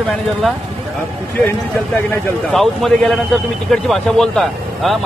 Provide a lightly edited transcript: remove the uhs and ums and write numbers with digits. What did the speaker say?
मॅनेजरला. आप पूछिए, हिंदी चलता है कि नहीं चलता? साऊथ मध्ये गेल्यानंतर तुम्ही तिकडची भाषा बोलता हा.